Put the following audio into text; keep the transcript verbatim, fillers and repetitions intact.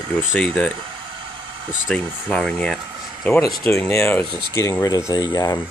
You'll see the, the steam flowing out. So what it's doing now is it's getting rid of the um,